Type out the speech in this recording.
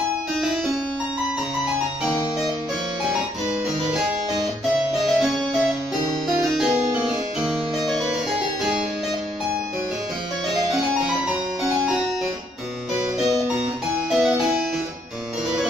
(no speech)